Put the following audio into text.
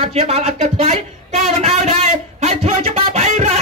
ព្យាបាលអត់គិតថ្លៃក៏មិនឲ្យដែរ ហើយធ្វើច្បាប់អី។